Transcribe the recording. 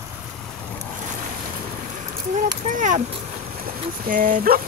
A little crab. He's dead.